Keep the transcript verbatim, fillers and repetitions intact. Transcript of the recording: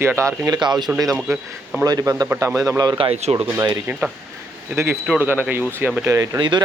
കേട്ടോ. ആർക്കെങ്കിലും ആവശ്യമുണ്ടെങ്കിൽ നമുക്ക് നമ്മളൊരു ബന്ധപ്പെട്ടാൽ മതി, നമ്മളവർക്ക് അയച്ചു കൊടുക്കുന്നതായിരിക്കും കേട്ടോ. ഇത് ഗിഫ്റ്റ് കൊടുക്കാനൊക്കെ യൂസ് ചെയ്യാൻ പറ്റിയ ഒരു ഐറ്റമാണ്. ഇതൊരു.